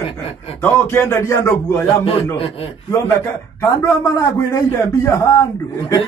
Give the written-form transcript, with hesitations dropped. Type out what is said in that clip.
To ũkĩenderia andũ guoya mũno. Tuona kandũ aya maragwĩrĩire mbia handũ.